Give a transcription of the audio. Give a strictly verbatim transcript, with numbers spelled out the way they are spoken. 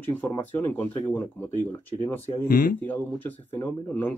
Información, encontré que, bueno, como te digo, los chilenos sí habían ¿Mm? investigado mucho ese fenómeno, no.